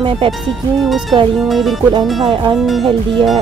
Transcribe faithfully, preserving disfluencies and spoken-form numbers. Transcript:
मैं पेप्सी क्यों यूज़ कर रही हूँ, ये बिल्कुल अनहेल्दी है।